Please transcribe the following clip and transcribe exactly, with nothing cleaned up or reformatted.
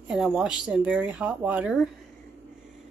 And I washed in very hot water.